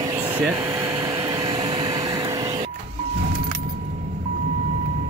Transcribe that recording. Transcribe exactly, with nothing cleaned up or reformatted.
Sit.